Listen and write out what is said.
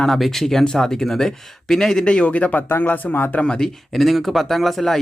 അപേക്ഷിക്കാൻ സാധിക്കുന്നത്. പിന്നെ ഇതിന്റെ യോഗ്യത 10-ാം ക്ലാസ് മാത്രം മതി. ഇനി നിങ്ങൾക്ക് 10-ാം ക്ലാസ് അല്ല,